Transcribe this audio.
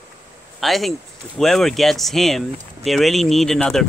I think whoever gets him, they really need another